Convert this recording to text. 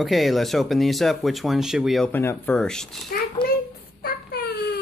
Okay, let's open these up. Which one should we open up first?